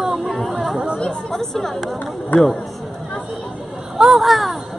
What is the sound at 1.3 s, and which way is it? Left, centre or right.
Speech, centre.